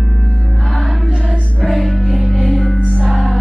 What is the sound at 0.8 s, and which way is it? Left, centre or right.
Music, centre.